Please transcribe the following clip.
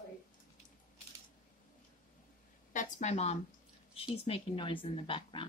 That's my mom. She's making noise in the background.